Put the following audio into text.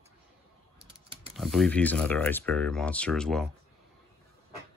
I believe he's another Ice Barrier monster as well.